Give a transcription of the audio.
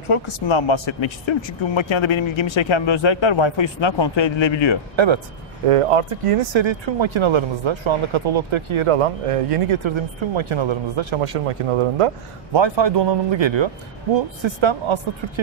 Kontrol kısmından bahsetmek istiyorum. Çünkü bu makinede benim ilgimi çeken bir özellikler Wi-Fi üstünden kontrol edilebiliyor. Evet. Artık yeni seri tüm makinalarımızda, şu anda katalogdaki yeri alan yeni getirdiğimiz tüm makinalarımızda, çamaşır makinalarında Wi-Fi donanımlı geliyor. Bu sistem aslında Türkiye